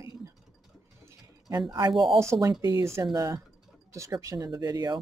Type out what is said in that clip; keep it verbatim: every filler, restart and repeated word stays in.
And I will also link these in the description in the video.